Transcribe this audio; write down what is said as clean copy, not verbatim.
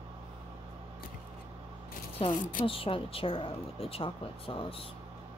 So let's try the churro with the chocolate sauce.